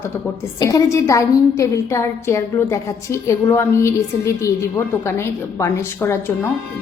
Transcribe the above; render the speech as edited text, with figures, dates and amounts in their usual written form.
করতেছে। এখানে যে ডাইনিং টেবিলটার চেয়ারগুলো দেখাচ্ছি, এগুলো আমি রিসেন্টলি দিয়ে দিব দোকানে বার্নিশ করার জন্য।